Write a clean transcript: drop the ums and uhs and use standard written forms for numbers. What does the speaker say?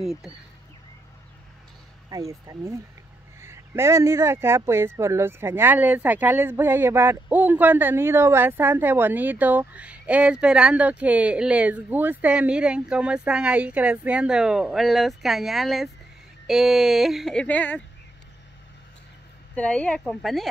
Ahí está, miren. Me he venido acá pues por los cañales. Acá les voy a llevar un contenido bastante bonito, esperando que les guste. Miren cómo están ahí creciendo los cañales. Y vean, traía compañía.